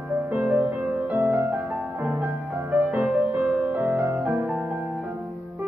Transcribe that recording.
(no speech)